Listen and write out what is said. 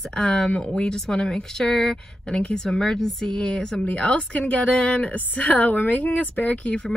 We just want to make sure that in case of emergency, somebody else can get in. So we're making a spare key for my